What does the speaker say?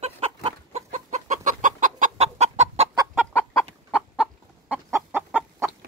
(no speech)